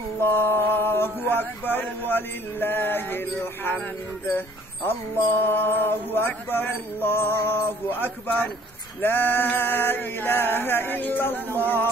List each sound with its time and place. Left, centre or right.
0.2 s male singing: left
4.3 s mantra: left